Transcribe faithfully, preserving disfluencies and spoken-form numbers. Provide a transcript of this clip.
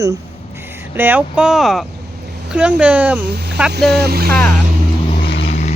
แล้วก็ เครื่องเดิมคลัตช์เดิมค่ะ